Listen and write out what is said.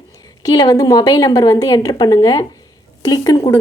கீழே வந்து mobile number வந்து என்ட்ரு பண்ணுங்கள். கிளிக்குன்னு கொடுங்க.